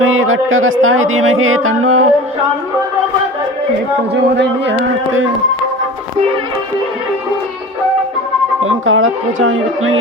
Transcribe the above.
கட்கஸ்தாய தீமஹி தன்னோ பிரச்சோதயாத். ஓம் காலத்வஜாய வித்மஹே.